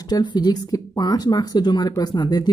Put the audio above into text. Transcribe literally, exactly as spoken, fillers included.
Physics के पाँच marks के जो हमारे प्रश्न आते हैं।